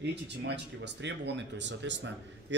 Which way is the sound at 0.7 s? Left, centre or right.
Right.